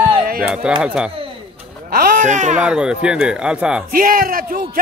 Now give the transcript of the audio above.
De atrás alza. Centro largo, defiende, alza. Cierra, chucha.